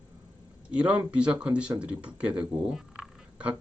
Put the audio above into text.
이런 비자 컨디션들이 붙게 되고 각.